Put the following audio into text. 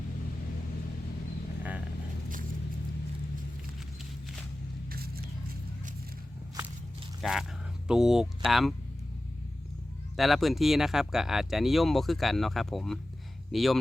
กะปลูกตาม แต่ละพื้นที่นะครับก็อาจจะนิยมบ่คือกันเนาะครับผม นิยม